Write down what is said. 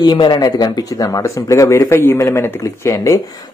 Email అనేది కనిపించింది అనమాట. సింపుల్ గా వెరిఫై ఈమెయిల్ మీద అయితే క్లిక్ చేయండి.